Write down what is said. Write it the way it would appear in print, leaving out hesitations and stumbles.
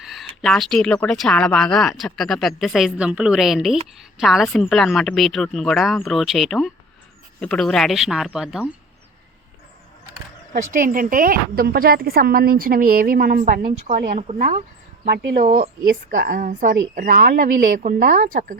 Last ఇయర్లో కూడా చాలా బాగా చక్కగా పెద్ద సైజు దుంపలు ఊరేయండి. చాలా సింపుల్ అనమాట బీట్రూట్ని కూడా గ్రో చేయటం. ఇప్పుడు రాడిష్ నారిపోద్దాం. ఫస్ట్ ఏంటంటే దుంపజాతికి సంబంధించినవి ఏవి మనం పండించుకోవాలి అనుకున్నా మట్టిలో ఇసుక, సారీ, రాళ్ళు అవి లేకుండా చక్కగా.